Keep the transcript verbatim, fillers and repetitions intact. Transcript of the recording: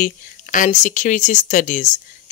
And Security Studies.